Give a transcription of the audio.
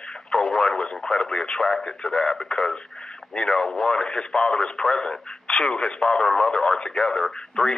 for one, was incredibly attracted to that because, you know, one, his father is present. Two, his father and mother are together. Three,